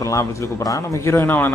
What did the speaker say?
பண்ணலாம் அப்படின்னு சொல்லி கூப்பிட்றாங்க. நம்ம ஹீரோயினா அவனை.